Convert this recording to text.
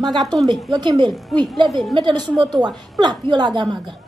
Maga tonbe, yo kenbe l, wi, leve l, mete l sou moto a, plap, yo lage Maga.